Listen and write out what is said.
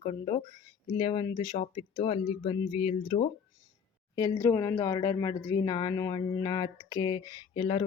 ಅಂದ್ಕೊಂಡು ಇಲ್ಲೇ ಒಂದು ಶಾಪ್ ಇತ್ತು, ಅಲ್ಲಿಗೆ ಬಂದ್ವಿ. ಎಲ್ಲರೂ ಒಂದೊಂದು ಆರ್ಡರ್ ಮಾಡಿದ್ವಿ. ನಾನು, ಅಣ್ಣ, ಅತ್ತಿಗೆ ಎಲ್ಲರೂ.